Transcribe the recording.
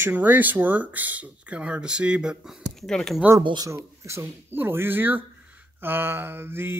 Raceworx, it's kind of hard to see, but I got a convertible, so it's a little easier. The